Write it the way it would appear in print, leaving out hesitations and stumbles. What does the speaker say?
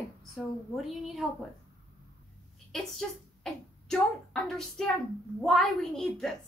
So what do you need help with? It's just, I don't understand why we need this.